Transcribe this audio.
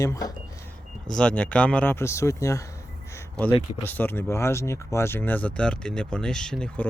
Задня камера присутня. Великий просторний багажник. Багажник не затертий, не понищений.